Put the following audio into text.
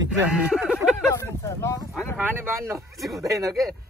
होइन, खाने बानी नभएपछि हुँदैन के।